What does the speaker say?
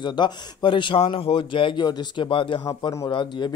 ज़्यादा परेशान हो जाएगी। और जिसके बाद यहाँ पर मुराद ये भी।